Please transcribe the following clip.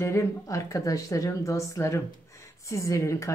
Arkadaşlarım, dostlarım, sizlerin.